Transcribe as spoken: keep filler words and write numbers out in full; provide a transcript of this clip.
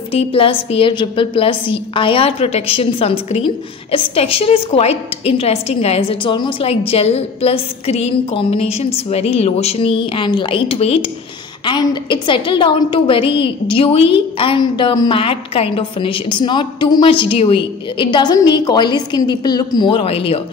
fifty plus P A triple plus I R protection sunscreen. Its texture is quite interesting, guys. It's almost like gel plus cream combination. It's very lotiony and lightweight, and it settled down to very dewy and uh, matte kind of finish. It's not too much dewy. It doesn't make oily skin people look more oilier.